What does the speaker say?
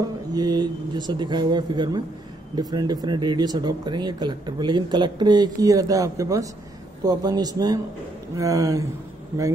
ये जैसा दिखाया हुआ है फिगर में, different different radius adopt करेंगे कलेक्टर पर, लेकिन कलेक्टर एक ही रहता है आपके पास। तो अपन इसमें।